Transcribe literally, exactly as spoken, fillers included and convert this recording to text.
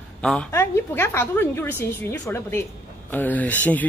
啊？哎，你不敢发毒誓，你就是心虚，你说的不对。呃，心虚。